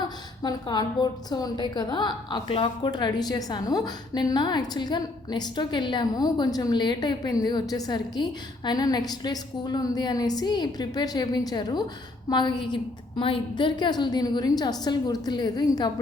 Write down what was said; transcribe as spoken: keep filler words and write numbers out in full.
మన కార్డ్బోర్డ్స్ ఉంటాయి కదా, ఆ క్లాక్ కూడా రెడీ చేశాను. నిన్న యాక్చువల్గా నెస్టోకి వెళ్ళాము, కొంచెం లేట్ అయిపోయింది వచ్చేసరికి. అయినా next day school ఉంది అనేసి ప్రిపేర్ చేయించారు. మా మా ఇద్దరికి అసలు దీని గురించి అస్సలు గుర్తులేదు. ఇంకా.